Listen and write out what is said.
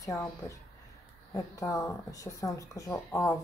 Октябрь. Это, сейчас я вам скажу,